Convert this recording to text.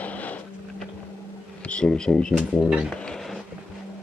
Sar sar song pho.